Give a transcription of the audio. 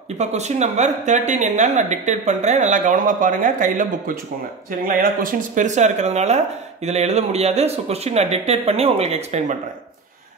இப்போ question number 13 என்னன்னு நான் டிக்டேட் பண்ணுறேன். நல்லா கவனமாக பாருங்கள், கையில் புக் வச்சுக்கோங்க, சரிங்களா? ஏன்னா கொஸ்டின்ஸ் பெருசாக இருக்கிறதுனால இதில் எழுத முடியாது. ஸோ கொஸ்டின் நான் டிக்டேட் பண்ணி உங்களுக்கு எக்ஸ்பிளைன் பண்ணுறேன்.